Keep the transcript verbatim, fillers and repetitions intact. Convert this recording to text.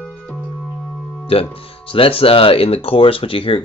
Done. So that's uh, in the chorus what you hear.